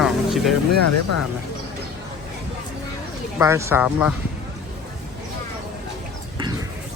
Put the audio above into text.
สิได้เมือได้บ้านนะ บ่าย 3 ละ